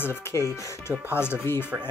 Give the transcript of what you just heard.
K to a positive E for